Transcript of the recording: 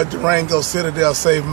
Durango Citadel saved.